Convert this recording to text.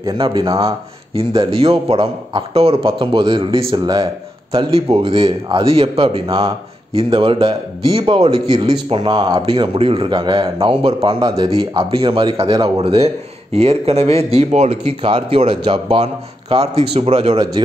என்ன அப்படின்னா, இந்த லியோ படம் அக்டோபர் 19 ரிலீஸ் இல்லை, தள்ளி போகுது. அது எப்போ அப்படின்னா இந்த வருட தீபாவளிக்கு ரிலீஸ் பண்ணலாம் அப்படிங்கிற முடிவில் இருக்காங்க. நவம்பர் 12ஆம் தேதி அப்படிங்கிற மாதிரி கதையெல்லாம் ஓடுது. ஏற்கனவே தீபாவளிக்கு கார்த்தியோட ஜப்பான், கார்த்திக் சுப்புராஜோட.